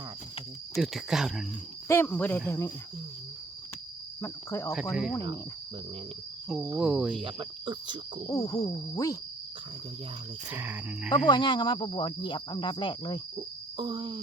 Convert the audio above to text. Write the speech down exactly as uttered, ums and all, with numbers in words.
ตื้อที่เก้านั่น เต็มเบิดได้แถวนี้นะมันเคยออกก่อนหมู่ในนี่นะ เบิ่งแน่นี่ โอ้ย เหยียบมันอึกชุก โอ้โหย ขายาวๆเลยจ้า ขานั่นนะ ป้าบัวย่างเข้ามาป้าบัวเหยียบอันดับแรกเลย โอ้ย